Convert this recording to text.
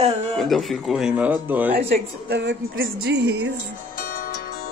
Quando eu fico rindo, ela dói. Achei que você tava com crise de riso.